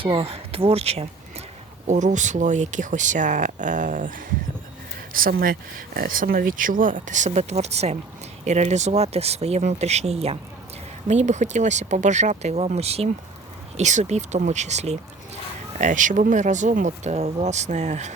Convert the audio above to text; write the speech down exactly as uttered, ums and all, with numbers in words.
Творче, у русло якихось е, саме, е, саме відчувати себе творцем і реалізувати своє внутрішнє я. Мені би хотілося побажати вам усім, і собі в тому числі, е, щоб ми разом, от, е, власне,